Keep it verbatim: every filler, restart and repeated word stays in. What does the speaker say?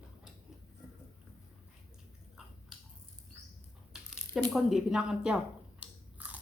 เข้มข้นดีพี่น้องน้ำเจียว